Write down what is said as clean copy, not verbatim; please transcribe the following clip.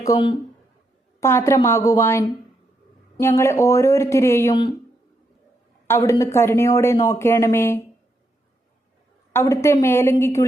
പാത്രമാകുവാൻ ഞങ്ങളെ ഓരോരുത്തരെയും അവിടുന്ന് കരുണയോടെ നോക്കണമേ. അവിടുത്തെ മേലങ്കിക്കുള്ള.